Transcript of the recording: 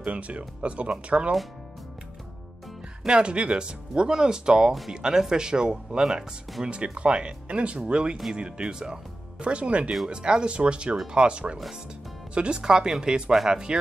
Ubuntu. Let's open up Terminal. Now to do this, we're going to install the unofficial Linux RuneScape client, and it's really easy to do so. The first thing we're going to do is add the source to your repository list. So just copy and paste what I have here.